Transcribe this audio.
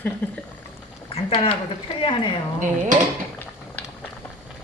간단하고도 편리하네요. 네.